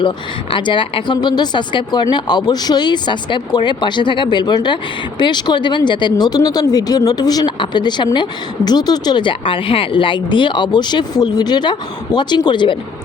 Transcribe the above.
আর যারা এখন পর্যন্ত সাবস্ক্রাইব করেন, অবশ্যই সাবস্ক্রাইব করে পাশে থাকা বেল বাটনটা প্রেস করে দেবেন, যাতে নতুন নতুন ভিডিও নোটিফিকেশন আপনাদের সামনে দ্রুত চলে যায়। আর হ্যাঁ, লাইক দিয়ে অবশ্যই ফুল ভিডিওটা ওয়াচিং করে যাবেন।